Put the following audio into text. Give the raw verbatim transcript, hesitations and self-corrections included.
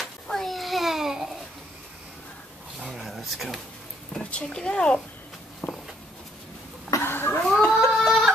My head. All right, let's go. Go check it out. Whoa.